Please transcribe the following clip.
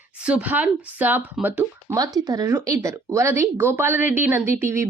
ಸುಭಾನ್ ಸಾಬ್ ಮತ್ತು ಮತ್ತಿತರರು ಇದ್ದರು. ವರದಿ ಗೋಪಾಲರೆಡ್ಡಿ, ನಂದಿ ಟಿವಿ.